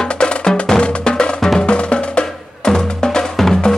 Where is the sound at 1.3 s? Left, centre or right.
Centre.